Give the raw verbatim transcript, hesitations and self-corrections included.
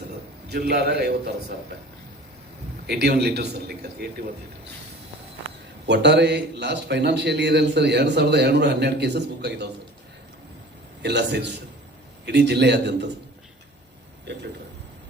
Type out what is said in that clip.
ಜಿಲ್ಲಾದಾಗ ಐವತ್ತಾರು ಸಾವಿರ ರೂಪಾಯಿ. Eighty one litre sir liquor. Eighty one litre. ಒಟ್ಟಾರೆ last financial year ಅಲ್ಲಿ ಸರ್, ಎರಡು ಸಾವಿರದ ಎರಡುನೂರ ಹನ್ನೆರಡು ಕೇಸಸ್ ಬುಕ್ ಆಗಿದ್ದಾವೆ ಸರ್, ಎಲ್ಲ ಸೇರಿ ಸರ್, ಇಡೀ ಜಿಲ್ಲೆಯಾದ್ಯಂತ ಸರ್. ಎಷ್ಟು ಲೀಟರ್?